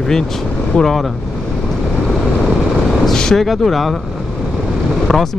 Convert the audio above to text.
20 por hora. Chega a durar. Próximo.